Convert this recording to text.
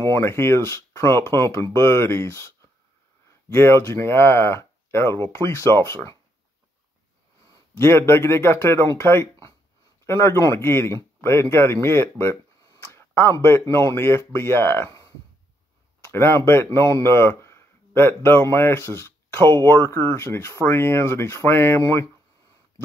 One of his Trump humping buddies gouging the eye out of a police officer. Yeah, Dougie, they got that on tape, and they're going to get him. They hadn't got him yet, but I'm betting on the FBI. And I'm betting on that dumbass's co-workers and his friends and his family.